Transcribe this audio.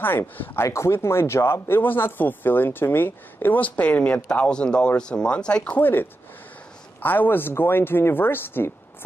Time. I quit my job. It was not fulfilling to me. It was paying me $1,000 a month. I quit it. I was going to university.